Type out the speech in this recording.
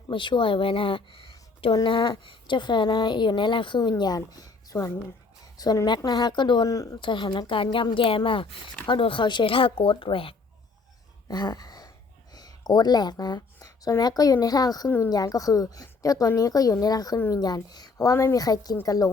มาช่วยไว้นะฮะ จนนะฮะเจ้าแคร์นะฮะอยู่ในร่างครึ่งวิญญาณ ส่วนแม็กนะฮะก็โดนสถานการณ์ย่ำแย่มากเพราะโดนเขาใช้ท่าโกดแหวก นะฮะ โกดแหลกนะ ส่วนแม็กก็อยู่ในร่างครึ่งวิญญาณก็คือ เจ้าตัวนี้ก็อยู่ในร่างครึ่งวิญญาณ เพราะว่าไม่มีใครกินกันลง